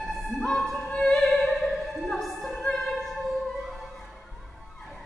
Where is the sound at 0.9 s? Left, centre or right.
Centre.